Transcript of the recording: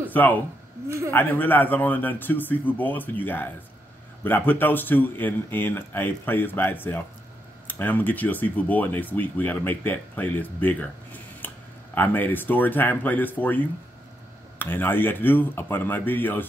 So, I didn't realize I've only done 2 seafood boils for you guys. But I put those 2 in a playlist by itself. And I'm going to get you a seafood boil next week. We got to make that playlist bigger. I made a story time playlist for you. And all you got to do, up under my videos,